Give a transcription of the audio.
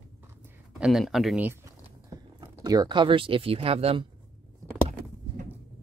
And then underneath your covers, if you have them.